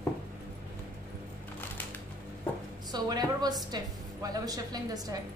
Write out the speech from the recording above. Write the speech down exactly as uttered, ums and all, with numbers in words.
So whatever was stiff while I was shuffling this deck.